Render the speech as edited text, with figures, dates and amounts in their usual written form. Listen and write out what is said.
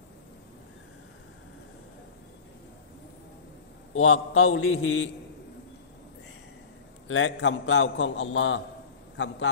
วะกอลิฮิ และคำกล่าวของอัลลอฮ์คำกล่าว